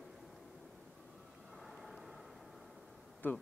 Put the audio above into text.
The